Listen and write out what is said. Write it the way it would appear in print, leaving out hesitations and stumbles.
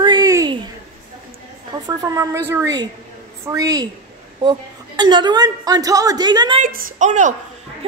Free! We're free from our misery. Free. Well, another one on Talladega Nights? Oh no.